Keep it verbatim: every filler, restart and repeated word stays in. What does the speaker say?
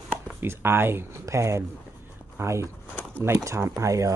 These iPad, i nighttime, I uh.